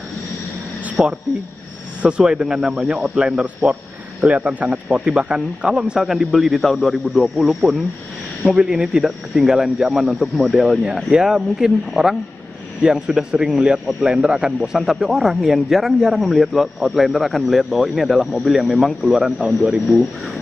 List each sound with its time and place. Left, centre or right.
1.0 s speech: centre